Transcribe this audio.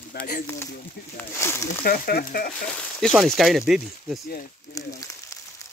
But I just want them to try. This one is carrying a baby. This. Yes.